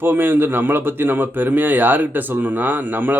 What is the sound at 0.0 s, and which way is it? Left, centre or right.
Speech, right.